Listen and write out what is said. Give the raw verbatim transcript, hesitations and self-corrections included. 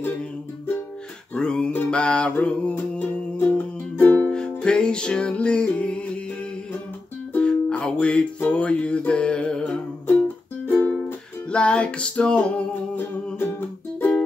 Room by room, patiently, I wait for you there, like a stone.